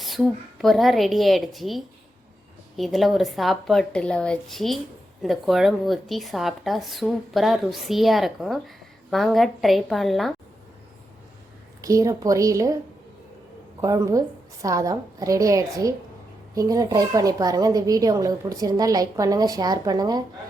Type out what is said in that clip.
சூப்பராக ரெடி ஆகிடுச்சி. இதில் ஒரு சாப்பாட்டில் வச்சு இந்த குழம்பு ஊற்றி சாப்பிட்டா சூப்பராக ருசியாக இருக்கும். வாங்க ட்ரை பண்ணலாம். கீரை பொரியல், குழம்பு, சாதம் ரெடி ஆகிடுச்சி. நீங்களும் ட்ரை பண்ணி பாருங்கள். இந்த வீடியோ உங்களுக்கு பிடிச்சிருந்தா லைக் பண்ணுங்கள், ஷேர் பண்ணுங்கள்.